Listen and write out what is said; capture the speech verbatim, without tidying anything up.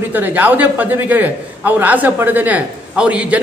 ದುಡಿತಾರೆ. ಯಾವುದೇ ಪದವಿಗೆ ಅವ್ರು ಆಸೆ ಪಡೆದೇನೆ ಅವ್ರು ಈ ಜನ.